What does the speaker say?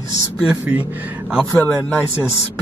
Spiffy. I'm feeling nice and spiffy.